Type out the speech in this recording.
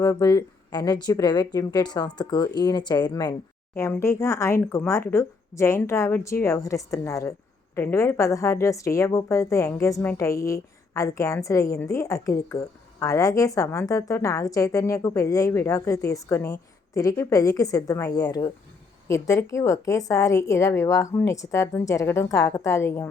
Renewable energy private limited సంస్థకు ఈయన chairman. ఎండీగా ఆయన కుమారుడు జైన్ రావడ్జీ వ్యవహరిస్తున్నారు. 2016లో శ్రియా భూపాల్తో ఎంగేజ్మెంట్ అయ్యి అది క్యాన్సిల్ అయ్యింది అఖిల్కు. అలాగే సమంతతో నాగచైతన్యకు పెళ్లయి విడాకులు తీసుకుని తిరిగి పెళ్లికి సిద్ధమయ్యారు. ఇద్దరికీ ఒకేసారి ఇలా వివాహం, నిశ్చితార్థం జరగడం కాకతాళీయం.